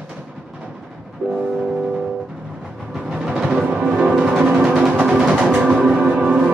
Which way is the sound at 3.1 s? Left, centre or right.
Centre.